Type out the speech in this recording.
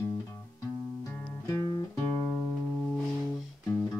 (no speech)